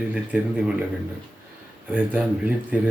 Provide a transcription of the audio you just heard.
தெரிந்து கொள்ள வேண்டும். அதைத்தான் விழித்திரு.